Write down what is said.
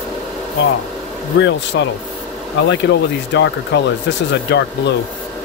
Oh, real subtle. I like it over these darker colors. This is a dark blue.